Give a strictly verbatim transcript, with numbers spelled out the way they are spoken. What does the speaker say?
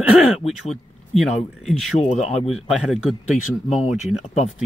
which would, you know, ensure that I was I had a good decent margin above the